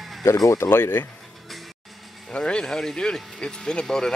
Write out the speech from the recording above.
Got to go with the light, eh? All right, howdy doody. It's been about an